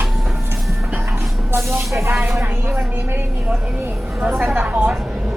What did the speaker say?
เรารวมเสียดายวันนี้ไม่ได้มีรถไอ้นี่รถซันตาคลอส